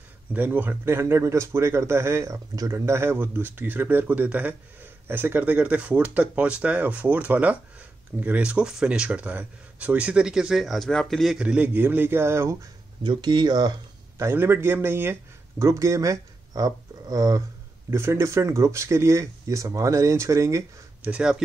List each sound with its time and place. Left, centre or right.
0.3 s speech: right; by 11.3 s centre
11.3 s speech: centre; by 12.5 s right
13.0 s speech: right
14.3 s speech: right
15.6 s speech: right
17.8 s speech: right
21.0 s speech: centre